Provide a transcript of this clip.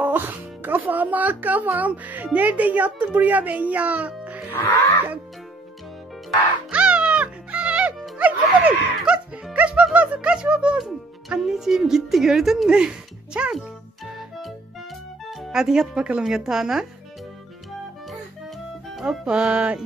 Oh kafam, ah kafam. Nereden yattım buraya ben ya? Ya. Aa, aa, ay köpek, kaçmam lazım, kaçmam lazım. Anneciğim gitti, gördün mü? Çak. Hadi yat bakalım yatağına. Hoppa.